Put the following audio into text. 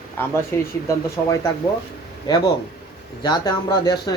আমরা সেই সিদ্ধান্ত সবাই থাকবো এবং যাতে আমরা দেশ।